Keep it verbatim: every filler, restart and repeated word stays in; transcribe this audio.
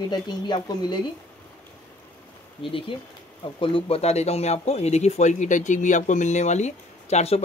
Touching भी आपको मिलेगी। ये देखिए आपको लुक बता देता हूँ मैं आपको। ये देखिए फॉइल की टचिंग भी आपको मिलने वाली है। चार सौ।